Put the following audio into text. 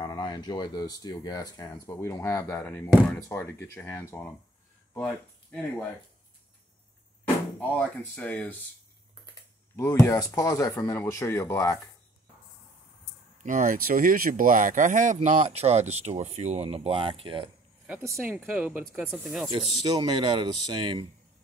And I enjoyed those steel gas cans, but we don't have that anymore, and it's hard to get your hands on them. But anyway, all I can say is blue, yes. Pause that for a minute. We'll show you a black. All right, so here's your black. I have not tried to store fuel in the black yet. Got the same code, but it's got something else. It's still made out of the same.